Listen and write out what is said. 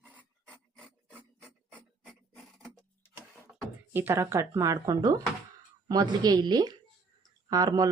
ಈ ಥರ ಕಟ್ ಮಾಡಿಕೊಂಡು ಮೊದಲಿಗೆ ಇಲ್ಲಿ ಆರ್ಮೋಲ್.